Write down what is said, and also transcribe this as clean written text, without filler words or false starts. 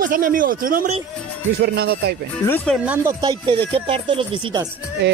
¿Cómo está, mi amigo? ¿Tu nombre? Luis Fernando Taipe. Luis Fernando Taipe, ¿de qué parte los visitas?